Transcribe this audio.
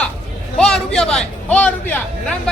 100 રૂપિયા ભાઈ, 100 રૂપિયા. રામભાઈ.